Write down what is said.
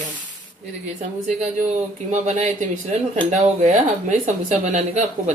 ये देखिए समोसे का जो कीमा बनाए थे मिश्रण वो ठंडा हो गया। अब मैं समोसा बनाने का आपको।